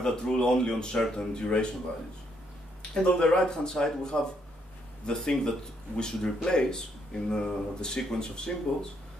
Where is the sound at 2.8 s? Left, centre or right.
Centre.